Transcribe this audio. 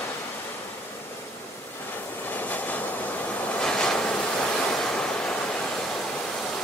(no speech)